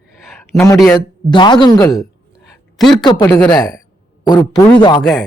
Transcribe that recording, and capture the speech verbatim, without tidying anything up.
நம்முடைய தாகங்கள் தீர்க்கப்படுகிற ஒரு பொழுதாக.